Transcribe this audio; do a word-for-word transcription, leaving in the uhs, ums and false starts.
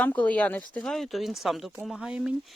Там, коли я не встигаю, то він сам допомагає мені.